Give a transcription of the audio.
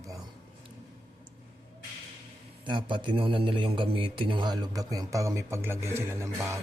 Dapat tinunan nila yung gamitin yung hollow block na yan para may paglagyan sila ng bakal.